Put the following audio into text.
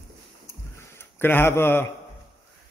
Gonna have a